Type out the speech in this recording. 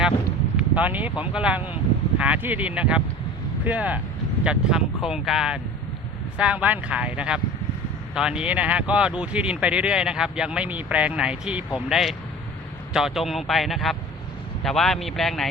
ครับ ตอนนี้ผมกำลังหาที่ดินนะครับ เพื่อจะทำโครงการ สร้างบ้านขายนะครับ ตอนนี้นะฮะก็ดูที่ดินไปเรื่อยๆนะครับ ยังไม่มีแปลงไหนที่ผมได้ เจาะจงลงไปนะครับ แต่ว่ามีแปลงไหน